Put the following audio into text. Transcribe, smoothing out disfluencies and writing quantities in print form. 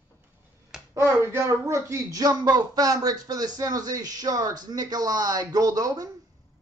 All right, we've got a rookie jumbo fabrics for the San Jose Sharks, Nikolai Goldobin.